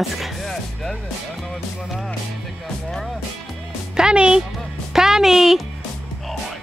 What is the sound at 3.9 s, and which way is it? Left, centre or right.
Speech, centre.